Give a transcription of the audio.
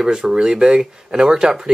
Were really big, and it worked out pretty